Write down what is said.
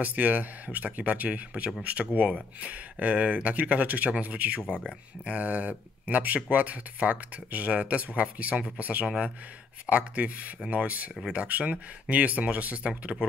Kwestie już takie bardziej, powiedziałbym, szczegółowe. Na kilka rzeczy chciałbym zwrócić uwagę. Na przykład fakt, że te słuchawki są wyposażone w Active Noise Reduction. Nie jest to może system, który